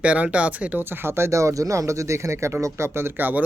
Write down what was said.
প্যানেলটা আছে এটা হচ্ছে হাতায় দেওয়ার জন্য। আমরা যদি এখানে ক্যাটালগটা আপনাদেরকে আবারও